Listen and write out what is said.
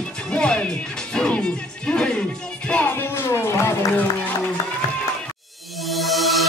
1, 2, 3, Babalu! Babalu!